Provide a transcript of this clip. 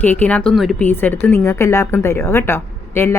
കേക്കിനകത്തുനിന്ന് ഒരു പീസ് എടുത്ത് നിങ്ങൾക്ക് എല്ലാവർക്കും തരുമോ കേട്ടോ.